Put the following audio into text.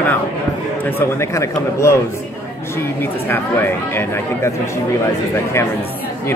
Out. And so when they kind of come to blows, she meets us halfway, and I think that's when she realizes that Cameron's,